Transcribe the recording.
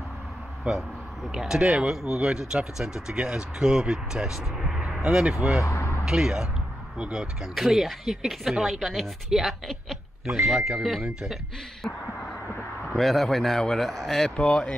Well, today we're going to Trafford Centre to get a COVID test. And then if we're clear, we'll go to Cancun. Clear? You make it sound like you've got an STI. Yeah, it's like having one, isn't it? Where are we now? We're at airport.